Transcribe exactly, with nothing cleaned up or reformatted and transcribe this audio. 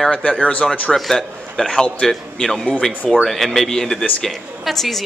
At that Arizona trip that, that helped it, you know, moving forward and, and maybe into this game? That's easy.